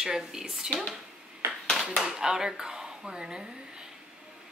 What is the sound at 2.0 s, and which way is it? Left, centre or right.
A woman's voice, centre.